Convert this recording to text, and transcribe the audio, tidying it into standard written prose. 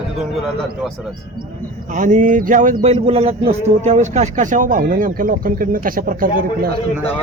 दोन गुलाल झालतं वासराचं. आणि ज्यावेळेस बैल गुलालात नसतो त्यावेळेस कशावर भावना नेमक्या लोकांकडनं कशा प्रकारचा रिप्लाय असतो?